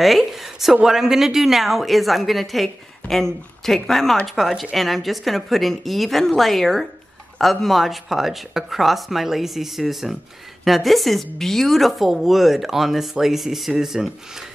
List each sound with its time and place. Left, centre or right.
0.0 s speech: centre